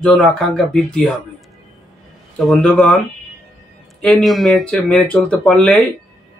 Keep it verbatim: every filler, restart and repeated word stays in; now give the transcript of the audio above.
যৌন আকাঙ্ক্ষা বৃদ্ধি হবে। তো বন্ধুগণ, এই নিয়ম মেনে মেনে চলতে পারলেই।